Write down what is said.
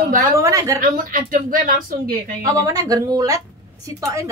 Apa meneh ngger Amun adem gue langsung nggih kayak apa meneh ngger ngulet sitoke.